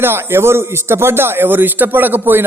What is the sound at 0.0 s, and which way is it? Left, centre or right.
Speech, right.